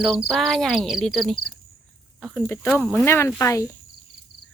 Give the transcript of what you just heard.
ลงป้าใหญ่อีหลีตัวนี้ เอาขึ้นไปต้มมึงแน่มันไป